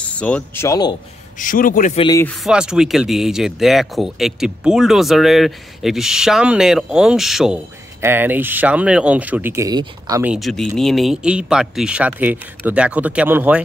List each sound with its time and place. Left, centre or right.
0.0 s speech: centre
1.4 s a man's voice: left
2.0 s speech: centre
2.4 s speech: centre
10.3 s speech: centre